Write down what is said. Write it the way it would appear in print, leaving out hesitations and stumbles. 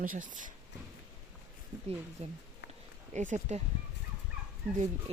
মানুষ আসছে, দুই একজন। এই সাইডটা।